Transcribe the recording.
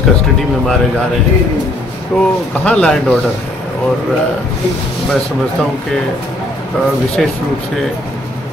Custody में मारे जा रहे हैं, तो कहाँ law and order है? और मैं समझता हूँ कि विशेष रूप से।